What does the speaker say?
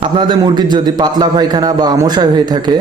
আপনাদের মুরগির যদি পাতলা পায়খানা বা আমাশয় হয়ে থাকে,